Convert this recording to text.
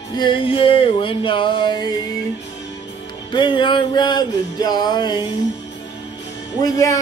You and I. Baby, I'd rather die without.